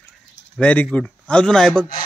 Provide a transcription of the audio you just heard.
Very good. अजून आहे बघ.